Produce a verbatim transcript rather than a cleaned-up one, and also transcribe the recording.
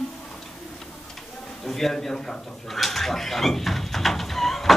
Uwielbiam kartofle ze składkami.